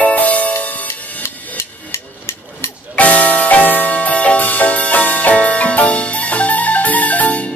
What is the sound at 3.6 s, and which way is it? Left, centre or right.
Music, left.